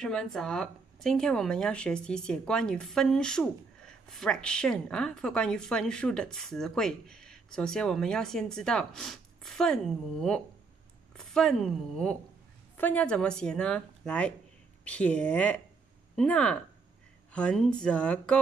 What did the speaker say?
学们早，今天我们要学习写关于分数 fraction 啊，关于分数的词汇。首先，我们要先知道分母，分母，分要怎么写呢？来，撇捺横折钩。